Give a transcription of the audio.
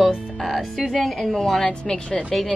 Both Susan and Moana to make sure that they didn't